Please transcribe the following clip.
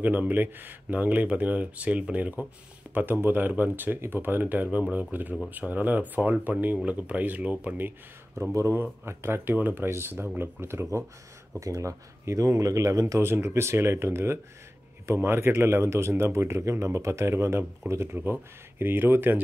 நாங்களே பார்த்தீங்கன்னா சேல் பண்ணியிருக்கோம். 19,000 ரூபாய் இருந்துச்சு, இப்போ 18,000 ரூபாய் மட்டும் தான் கொடுத்துட்ருக்கோம். ஸோ அதனால் ஃபால் பண்ணி உங்களுக்கு ப்ரைஸ் லோ பண்ணி ரொம்ப ரொம்ப அட்ராக்டிவான ப்ரைஸஸ் தான் உங்களுக்கு கொடுத்துருக்கோம். ஓகேங்களா? இதுவும் உங்களுக்கு 11,000 ருபீஸ் சேல் ஆகிட்டு இருந்தது. இப்போ மார்க்கெட்டில் 11,000 தான் போயிட்டுருக்கு. நம்ம 10,000 ரூபாய் தான் கொடுத்துட்ருக்கோம். இது 25.